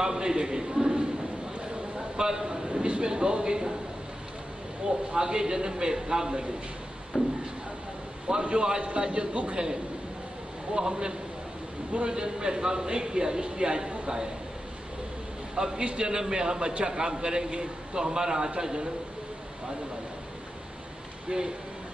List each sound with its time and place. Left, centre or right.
0.0 s a man's voice: right
2.1 s a man's voice: right
4.8 s a man's voice: right
7.1 s a sound: centre
8.3 s a man's voice: right
9.3 s a man's voice: right
10.7 s a man's voice: right
15.5 s a man's voice: right
15.8 s a man's voice: right
16.1 s a man's voice: right
21.3 s a man's voice: right